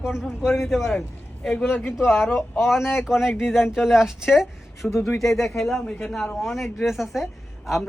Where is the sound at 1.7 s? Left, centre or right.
Left.